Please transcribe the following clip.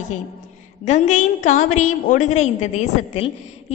கங்கையும் காவிரியும் ஓடுகிற இந்த தேசத்தில்.